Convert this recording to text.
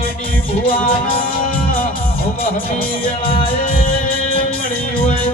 ભુવાના વહમી વેળાએ મળી હોય.